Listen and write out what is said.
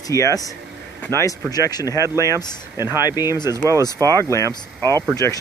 STS. Nice projection headlamps and high beams, as well as fog lamps, all projection.